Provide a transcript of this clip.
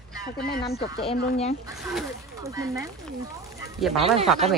Thôi cái này 50 cho em luôn nha. Mình bán. Giờ bỏ ban Phật hả mẹ?